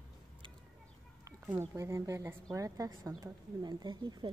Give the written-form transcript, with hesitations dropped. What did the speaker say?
Como pueden ver, las puertas son totalmente diferentes.